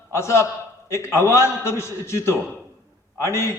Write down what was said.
असं एक आवाहन करू इच्छितो. आणि.